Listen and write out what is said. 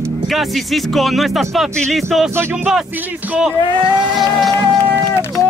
Casi Cisco, no estás papi listo, soy un basilisco. ¡Tiempo!